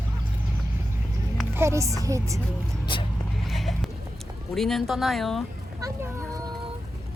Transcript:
페리스 힐튼. 우리는 떠나요. 안녕.